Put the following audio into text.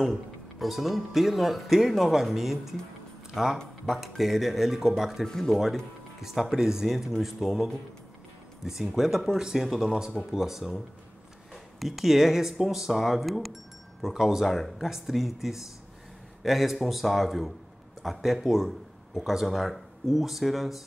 Para você não ter novamente a bactéria Helicobacter pylori, que está presente no estômago de 50% da nossa população e que é responsável por causar gastrites, é responsável até por ocasionar úlceras.